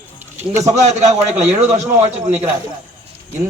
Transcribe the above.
இந்த சமுதாயத்துக்காக உழைக்கல, 70 வருஷமா உழைச்சிட்டு நிற்கிறார். இந்த